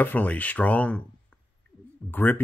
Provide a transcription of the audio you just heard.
Definitely strong, grippy.